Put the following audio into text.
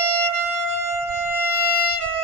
(no speech)